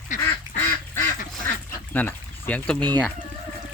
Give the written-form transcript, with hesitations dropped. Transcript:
นั่นน่ะ เสียงตัวเมีย